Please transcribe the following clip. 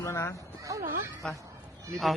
แล้วนะ เอาเหรอ ไปรีบไป